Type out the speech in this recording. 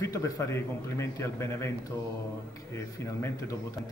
Approfitto per fare i complimenti al Benevento che finalmente dopo tanti